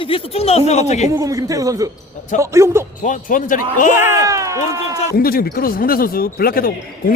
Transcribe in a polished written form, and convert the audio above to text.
뒤에서 쭉 나왔어요 갑자기. 고무고무 김태우 선수. 자, 용도. 좋아하는 자리. 와! 오른쪽 자. 공도 지금 미끄러서 상대 선수 block해도 공.